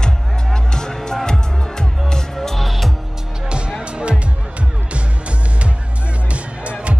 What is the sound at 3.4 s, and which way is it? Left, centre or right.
Music, right.